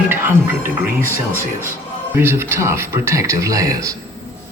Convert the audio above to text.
800 degrees Celsius. Series of tough protective layers.